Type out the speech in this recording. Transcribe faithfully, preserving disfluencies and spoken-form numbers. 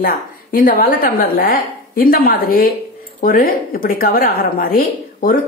இந்த வலை டம்ளர்ல இந்த மாதிரி ஒரு இப்படி கவர் ஆகிற மாதிரி ஒரு